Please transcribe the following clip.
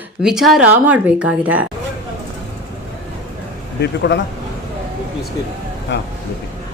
ವಿಚಾರ ಮಾಡಬೇಕಾಗಿದೆ. BP ಕೊಡೋಣ. ಹಾಂ, BP.